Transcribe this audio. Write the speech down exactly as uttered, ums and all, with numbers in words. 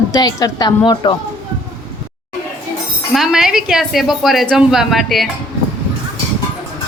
બધાય કરતા મોટો. મામા આવી ગયા છે બપોરે જમવા માટે.